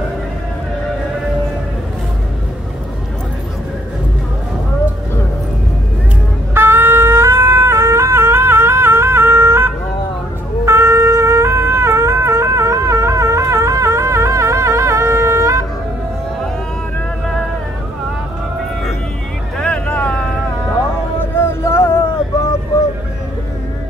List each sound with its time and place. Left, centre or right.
6.5 s shofar: right
19.5 s vehicle: centre
21.6 s a sound: left